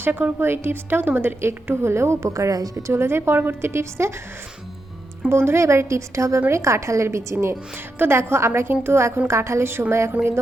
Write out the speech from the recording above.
আশা করবো এই টিপসটাও তোমাদের একটু হলেও উপকারে আসবে। চলে যাই পরবর্তী টিপসে। বন্ধুরা, এবারে টিপসটা হবে আমার কাঁঠালের বিচি নিয়ে। তো দেখো, আমরা কিন্তু এখন কাঁঠালের সময়, এখন কিন্তু